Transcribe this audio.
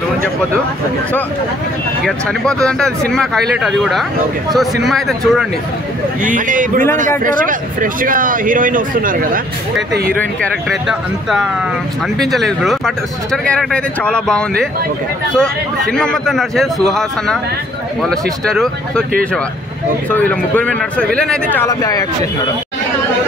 చెప్పొద్దు. సో ఇక చనిపోతుంది అంటే అది సినిమాకి హైలైట్ అది కూడా. సో సినిమా అయితే చూడండి. ఈ ఫ్రెష్ గా హీరోయిన్ వస్తున్నారు కదా, అయితే హీరోయిన్ క్యారెక్టర్ అయితే అంత అనిపించలేదు bro, but sister character అయితే చాలా బాగుంది. సో సినిమా మొత్తం నడిచేది సుహాసన వాళ్ళ sister, so Keshava, so వీళ్ళ ముగ్గురు మీద నడుస్తుంది. విలన్ అయితే చాలా బాగా యాక్ట్ చేసినాడు.